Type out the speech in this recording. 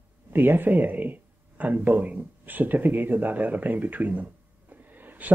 The FAA and Boeing certificated that aeroplane between them.